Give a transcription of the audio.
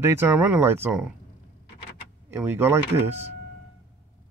Daytime running lights on. And we go like this.